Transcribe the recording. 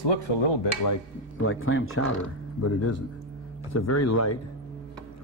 Looks a little bit like clam chowder, but it isn't. It's a very light.